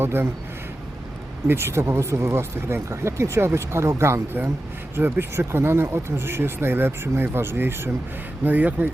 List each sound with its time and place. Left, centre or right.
0.0 s speech: right
1.5 s speech: right
4.9 s speech: right
8.4 s speech: right